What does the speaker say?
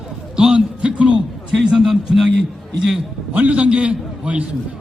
또한 테크노 제2산단 분양이 이제 완료 단계에 와 있습니다.